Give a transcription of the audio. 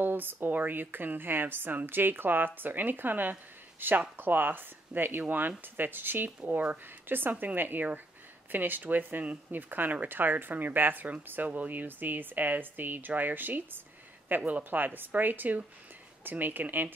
Or you can have some J-cloths or any kind of shop cloth that you want that's cheap, or just something that you're finished with and you've kind of retired from your bathroom. So we'll use these as the dryer sheets that we'll apply the spray to make an